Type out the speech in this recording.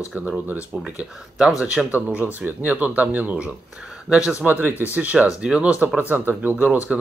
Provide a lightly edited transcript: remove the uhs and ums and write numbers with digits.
Народной Республики. Там зачем-то нужен свет. Нет, он там не нужен. Значит, смотрите, сейчас 90% Белгородской